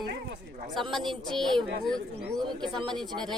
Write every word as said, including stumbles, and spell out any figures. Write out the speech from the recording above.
సంబంధించి భూ భూమికి సంబంధించిన.